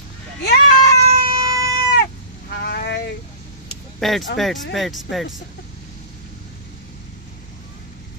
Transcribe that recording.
Hi. Pets, pets, pets, pets.